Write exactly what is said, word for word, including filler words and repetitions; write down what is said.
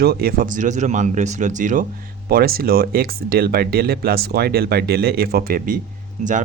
F of zero zero মান বেরোছিল zero. পরে ছিল X del by del A plus Y del by del A F of A B, যার।